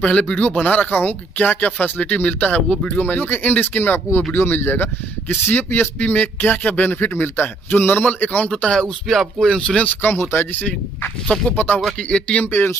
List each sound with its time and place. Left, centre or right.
0.0 s speech: left
8.5 s a man's voice: centre
9.0 s speech: centre
9.4 s speech: centre
10.3 s a man's voice: left
12.4 s speech: left